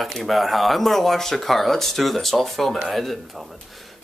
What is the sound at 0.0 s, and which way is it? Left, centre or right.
Speech, centre.